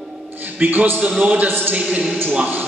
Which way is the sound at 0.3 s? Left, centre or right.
Right.